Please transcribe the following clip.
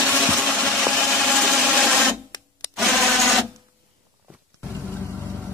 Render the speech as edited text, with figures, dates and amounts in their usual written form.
(no speech)